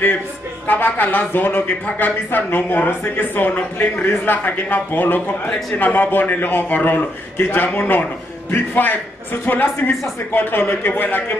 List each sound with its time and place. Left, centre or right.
0.7 s speech: left